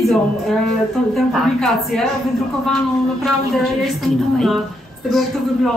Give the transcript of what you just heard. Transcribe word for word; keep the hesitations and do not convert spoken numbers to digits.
Widzą e, tą, tę publikację wydrukowaną, naprawdę ja jestem dumna z tego, jak to wygląda.